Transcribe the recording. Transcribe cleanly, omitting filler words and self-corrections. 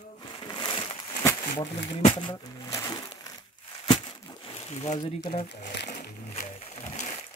Bottle green colour, गाजरी colour.